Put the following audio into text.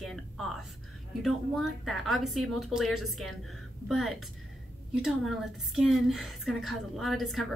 Off. You don't want that. Obviously, multiple layers of skin, but you don't want to let the skin. It's going to cause a lot of discomfort.